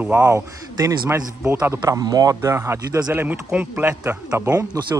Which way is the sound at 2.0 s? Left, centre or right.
Right.